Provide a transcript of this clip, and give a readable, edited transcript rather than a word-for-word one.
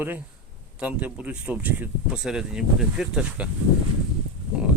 Там, де будуть стовпчики, посередині буде фірточка. О,